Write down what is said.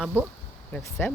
Або не все.